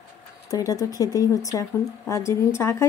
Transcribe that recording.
তো এটা তো খেতেই হচ্ছে এখন। আর যেদিন চা খাই।